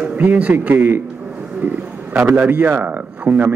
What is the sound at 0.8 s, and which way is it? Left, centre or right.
Speech, right.